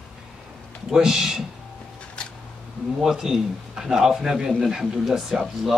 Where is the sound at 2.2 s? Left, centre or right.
Left.